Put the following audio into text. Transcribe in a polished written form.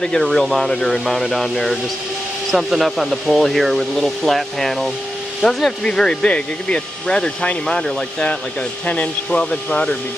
To get a real monitor and mount it on there. Just something up on the pole here with a little flat panel. Doesn't have to be very big. It could be a rather tiny monitor like that, like a 10-inch, 12-inch monitor would be